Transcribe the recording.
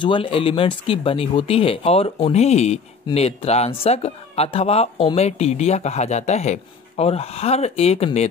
Elements की बनी होती है और उन्हें ही नेत्रांशक अथवा ओमेटीडिया कहा जाता है। और हर एक